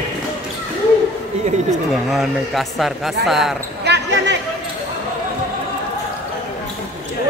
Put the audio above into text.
Iya, iya, iya. Tuhan, kasar, kasar. Ya, ya, naik.